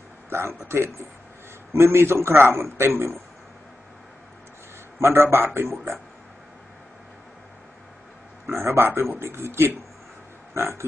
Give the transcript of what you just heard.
ต่างประเทศนี่ มันมีสงครามกันเต็มไปหมด มันระบาดไปหมดแล้ว นะระบาดไปหมดนี่คือจิต นะคือ